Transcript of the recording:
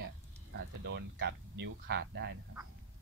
อาจจะโดนกัดนิ้วขาดได้นะครับ